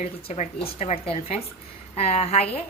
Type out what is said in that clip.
ಹೇಳಲಿಕ್ಕೆ ಇಷ್ಟಪಡ್ತೇನೆ ಫ್ರೆಂಡ್ಸ್. ಹಾಗೆ.